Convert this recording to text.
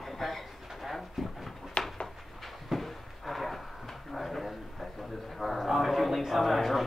Effect, add. Okay. I should just card. If you link summon, I